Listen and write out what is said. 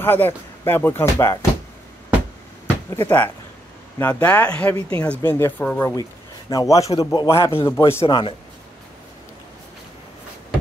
How that bad boy comes back. Look at that. Now that heavy thing has been there for over a week. Now watch what happens when the boys sit on it.